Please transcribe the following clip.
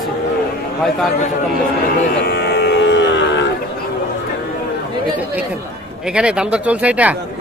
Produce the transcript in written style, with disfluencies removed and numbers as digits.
হয়তো আর কিছু কম বেশ করে হয়ে যাবে। এখানে দাম দর চলছে এটা।